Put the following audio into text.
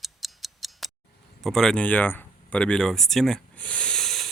Попередньо я перебілював стіни.